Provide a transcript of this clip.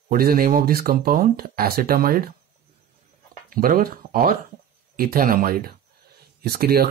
What is the name of this compound? Acetamide, बराबर, और ethanamide. इसके।